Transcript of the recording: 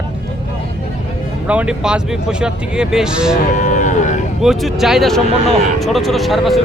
মোটামুটি পাঁচবিবি পশুহাট থেকে বেশ প্রচুর চাহিদা সম্পন্ন ছোট ছোট সার বাছুর।